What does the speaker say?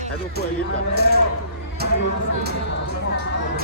ถ่ายรูปคู่ไอริสก่อน